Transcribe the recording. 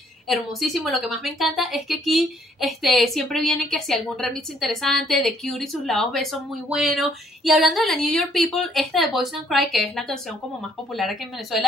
Hermosísimo. Lo que más me encanta es que aquí siempre viene que si algún remix interesante, The Cure y sus lados B son muy buenos. Y hablando de la New York People, esta de Boys Don't Cry, que es la canción como más popular aquí en Venezuela.